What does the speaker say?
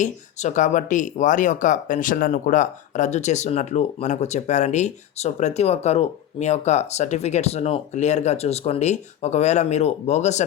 So కాబట్టి వారి యొక్క పెన్షన్లను కూడా రద్దు చేస్తున్నట్లు మనకు చెప్పారండి. సో ప్రతి ఒక్కరూ మీ యొక్క సర్టిఫికెట్స్ను క్లియర్గా చూసుకోండి. ఒకవేళ మీరు బోగస్